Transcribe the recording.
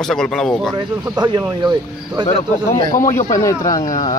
Ese golpe en la boca. Por eso no está bien, oye. Pero ¿cómo ellos penetran?